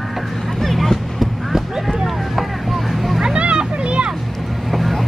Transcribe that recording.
Ano ya Liam?